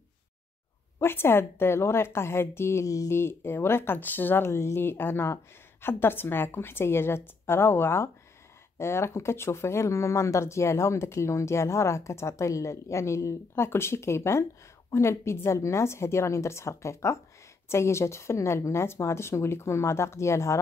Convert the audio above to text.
وحتى هاد الوريقه هادي اللي وريقه الشجر اللي أنا حضرت معكم حتى هي جات روعه. راكم كتشوفوا غير المنظر ديالها ومن داك اللون ديالها راه كتعطي يعني راه كلشي كيبان. وهنا البيتزا البنات هذه راني درتها رقيقه، حتى هي جات فنه البنات، ما غاديش نقول لكم المذاق ديالها.